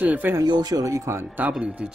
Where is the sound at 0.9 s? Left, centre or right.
Right.